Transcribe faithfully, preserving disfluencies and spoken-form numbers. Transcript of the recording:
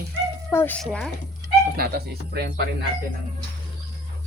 Post na? Tapos na, tapos isprayan pa rin natin ng.